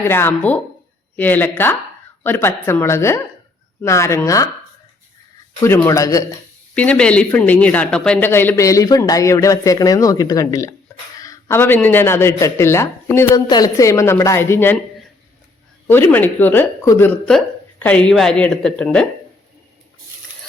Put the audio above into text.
ഗ്രാമ്പു, ഏലക്ക, ഒരു പച്ചമുളക്, നാരങ്ങ, കുരുമുളക്, പിന്നെ ബേലീഫ് ഉണ്ടെങ്കിൽ ഇടാട്ടോ. അപ്പോൾ എന്റെ കയ്യിൽ ബേലീഫ് ഉണ്ടായി, എവിടെ വച്ചേക്കണേന്ന് നോക്കിയിട്ട് കണ്ടില്ല. അപ്പോൾ പിന്നെ ഞാൻ അത് ഇട്ടിട്ടില്ല. ഇനി ഇതൊന്ന് തിളച്ച് കഴിയുമ്പോൾ നമ്മുടെ അരി ഞാൻ 1 മണിക്കൂർ കുതിർത്ത് കഴുകി വാരി എടുത്തിട്ടുണ്ട്.